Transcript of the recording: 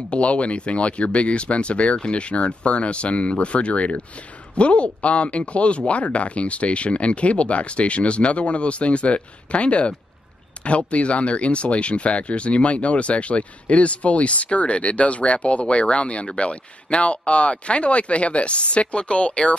Blow anything like your big expensive air conditioner and furnace and refrigerator. Little enclosed water docking station and cable dock station is another one of those things that kind of help these on their insulation factors. And you might notice actually it is fully skirted. It does wrap all the way around the underbelly. Now, kind of like they have that cyclical air